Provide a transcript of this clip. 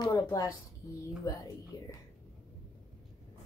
I'm gonna blast you out of here.